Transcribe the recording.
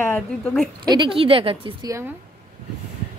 হ্যাঁ, তুই তোকে এটা কি দেখাচ্ছিস তুই আমার?